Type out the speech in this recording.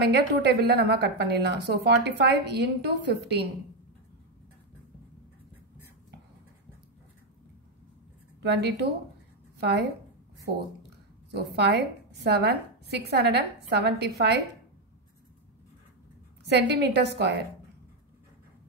இங்கே 2 டேபிளில் நம்ம கட் பண்ணிடலாம். So 45 into 15, 22, 5, 4. So 5, 7, 675 centimeter square.